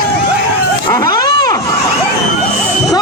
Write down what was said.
ఆహా!